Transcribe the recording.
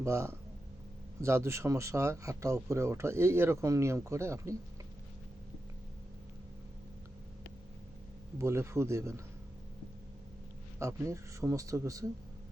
বা জাদু সমস্যা হয় হাতটা উপরে ওঠা, এই এরকম নিয়ম করে আপনি বলে ফু দেবেন, আপনি সমস্ত কিছু।